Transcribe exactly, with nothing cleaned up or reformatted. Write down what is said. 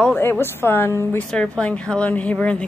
It was fun. We started playing Hello Neighbor in the